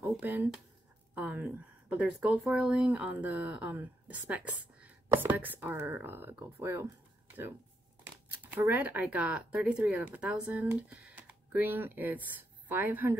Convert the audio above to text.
Open. But there's gold foiling on the specks. The specks are gold foil. So for red, I got 33 out of 1,000. Green is 500.